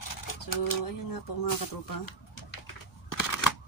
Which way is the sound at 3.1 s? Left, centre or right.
Left.